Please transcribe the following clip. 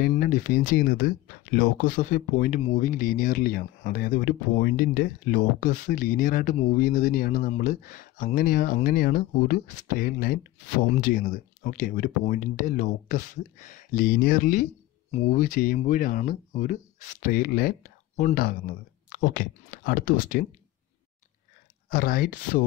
ലൈനിനെ ഡിഫൈൻ ചെയ്യുന്നത് locus of a point moving linearly ആണ്. അതായത് ഒരു പോയിൻറ്റിന്റെ ലോക്കസ് ലീനിയറായിട്ട് മൂവ് ചെയ്യുന്നതിനെയാണ് നമ്മൾ അങ്ങനെയാണ് ഒരു straight line form ചെയ്യുന്നത്. ഓക്കെ, ഒരു പോയിൻറ്റിന്റെ locus linearly move ചെയ്യുമ്പോഴാണ് ഒരു സ്ട്രേറ്റ് ലൈൻ ഉണ്ടാകുന്നത്. ഓക്കെ, അടുത്ത ക്വസ്റ്റ്യൻ, റൈറ്റ്.